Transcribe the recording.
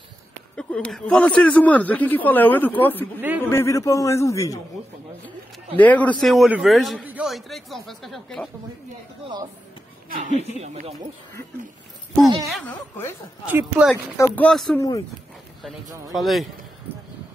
Fala, seres humanos, aqui quem fala é o Edu Coffee e bem-vindo para mais um vídeo. Negro sem o olho verde. Entrei, cuzão, faz cachorro quente, tamo tudo nosso. Mas é almoço? Pum. É, a mesma coisa. Que plug, eu gosto muito. Falei.